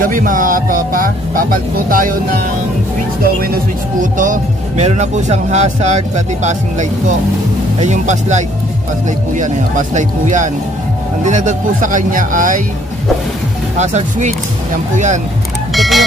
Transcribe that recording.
Gabi mga katropa, papalit po tayo ng switch, domino switch po to. Meron na po siyang hazard, pati passing light po. Ayun yung pass light. Pass light po yan. Ayan, pass light po yan. Ang dinagdag po sa kanya ay hazard switch. Yan po yan. Ito po yung